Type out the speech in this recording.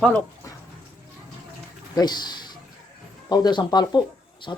Sampalok. Guys, powder sampalok po. Sa